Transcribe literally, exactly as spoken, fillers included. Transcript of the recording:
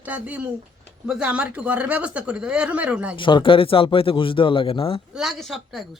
দিমু, বলছে আমার একটু ঘরের ব্যবস্থা করে দাও, এরম এরম নাই। সরকারি চাল পাইতে ঘুষ দেওয়া লাগে না? লাগে সবটাই ঘুষ।